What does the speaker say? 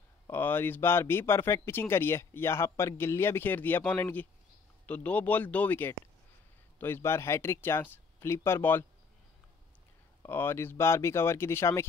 और इस बार भी परफेक्ट पिचिंग करी है, यहाँ पर गिल्लियाँ बिखेर दी है अपोनेंट की। तो 2 बॉल 2 विकेट। तो इस बार hat trick chance, flipper ball और इस बार भी कवर की दिशा में।